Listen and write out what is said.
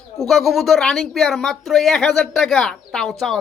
কুকা কবুতর running pair মাত্র 1000 টাকা, তাও চাওয়া।